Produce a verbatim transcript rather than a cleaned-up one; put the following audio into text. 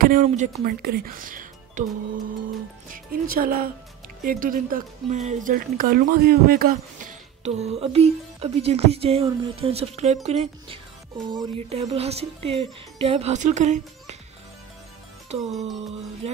करें और मुझे कमेंट करें। तो इंशाल्लाह एक दो दिन तक मैं रिज़ल्ट निकालूंगा गिव अवे का। तो अभी अभी जल्दी से जाएँ और मेरा चैनल सब्सक्राइब करें और ये टैब हासिल टैब हासिल करें। तो।